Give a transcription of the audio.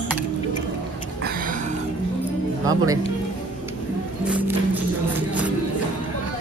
Lovely.